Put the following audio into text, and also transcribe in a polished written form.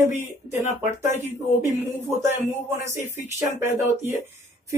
भी देना पड़ता है, क्योंकि वो भी मूव होता है, मूव होने से फ्रिक्शन पैदा होती है।